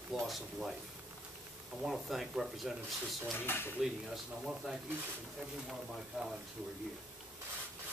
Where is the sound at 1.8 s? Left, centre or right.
Centre.